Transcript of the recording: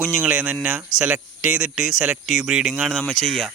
കുഞ്ഞുങ്ങളെ തന്നെ സെലക്ട് ചെയ്തിട്ട് സെലക്റ്റീവ് ബ്രീഡിംഗ് ആണ് നമ്മൾ ചെയ്യുക.